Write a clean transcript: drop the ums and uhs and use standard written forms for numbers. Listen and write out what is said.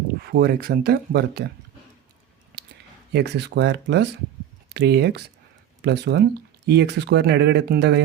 4x ಅಂತ ಬರುತ್ತೆ. X square plus 3x plus 1. ಈ ಎಕ್ಸ್ ಸ್ಕ್ವೇರ್ನ ಎಡಗಡೆ ತಂದಾಗ.